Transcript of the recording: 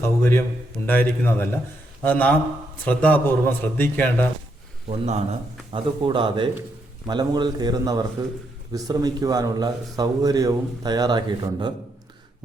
സൗകര്യം ഉണ്ടായിരിക്കുന്നതല്ല. അത് നാം ശ്രദ്ധാപൂർവം ശ്രദ്ധിക്കേണ്ട ഒന്നാണ്. അതുകൂടാതെ മലമുകളിൽ കയറുന്നവർക്ക് വിശ്രമിക്കുവാനുള്ള സൗകര്യവും തയ്യാറാക്കിയിട്ടുണ്ട്.